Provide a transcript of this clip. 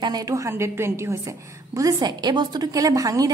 সেইকাৰণে এইটো 120 হৈছে, বুজিছে? এই বস্তুটো কেলে ভাঙি।